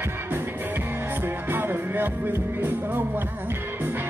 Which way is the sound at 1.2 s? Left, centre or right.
Right.